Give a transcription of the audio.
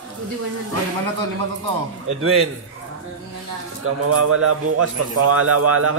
Hindi 100. Oh, lima na to, lima na to. Edwin, huwag kang mawawala bukas pag pawala-wala ka.